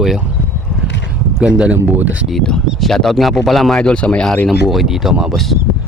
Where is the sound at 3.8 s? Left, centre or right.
Centre.